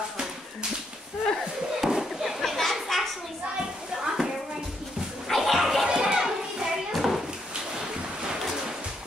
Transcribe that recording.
Okay, that's actually something. I can't get it out.